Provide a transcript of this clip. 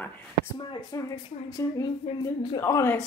Smack, smack, smack, smack, all that.